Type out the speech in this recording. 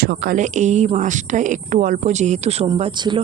সকালে এই মাছটা একটু অল্প, যেহেতু সোমবার ছিল।